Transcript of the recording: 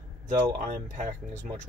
Though I am packing as much